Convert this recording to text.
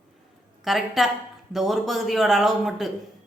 கரெக்டாக இந்த ஒரு பகுதியோட அளவு மட்டும்.